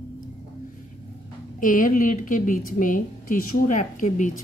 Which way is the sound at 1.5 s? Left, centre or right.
Left.